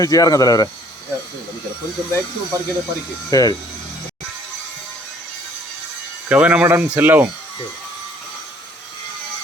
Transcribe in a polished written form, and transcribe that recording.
ஏறுங்க தலைவரே. கொஞ்சம் மேக்ஸிமம் பறிக்கணும் பறிக்கு. சரி, கவனமுடன் செல்லவும்.